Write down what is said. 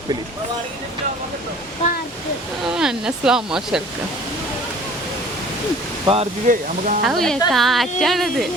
എന്നെ slow motion എടുക്കാം. പാർക്കിക്ക് നമുക്ക്. കാറ്റാണിത്.